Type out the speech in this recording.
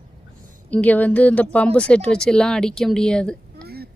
இங்கே வந்து இந்த பம்பு செட் வச்சு எல்லாம் அடிக்க முடியாது.